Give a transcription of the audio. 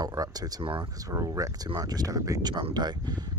What we're up to tomorrow, because we're all wrecked. We might just have a beach bum day.